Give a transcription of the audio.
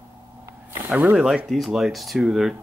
I really like these lights too. They're